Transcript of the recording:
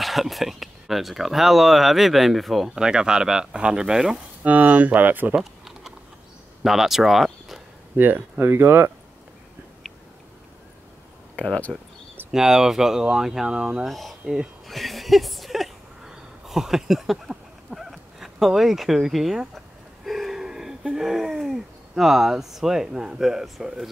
I don't think. I need to cut that. How low have you been before? I think I've had about 100 metre. Wait, wait, flipper. No, that's right. Yeah, have you got it? Okay, that's it. Now that we've got the line counter on there. Yeah. Look at this. Are we cooking it? Oh, that's sweet, man. Yeah, it's sweet.